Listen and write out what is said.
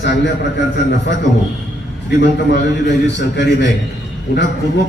चांगल्या प्रकारचा नफा कमवून श्रीमंत मालोजीराजे सहकारी बँक पुन्हा पूर्व.